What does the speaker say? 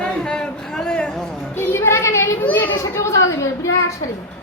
হ্যাঁ, ভালো। পিন্দি বেড়া কেন এলি পিন্দি এটা সেটা যাওয়া যাবে, বিরাট শাড়ি।